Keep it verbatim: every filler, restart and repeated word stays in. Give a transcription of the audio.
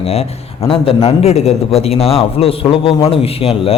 ஆனால் இந்த நண்டு எடுக்கிறது பார்த்திங்கன்னா அவ்வளோ சுலபமான விஷயம் இல்லை.